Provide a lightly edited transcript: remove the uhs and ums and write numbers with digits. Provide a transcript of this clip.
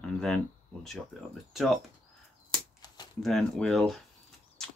And then we'll chop it up the top. Then we'll